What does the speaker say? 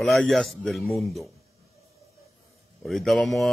Playas del mundo. Ahorita vamos.